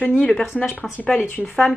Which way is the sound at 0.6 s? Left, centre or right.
Centre.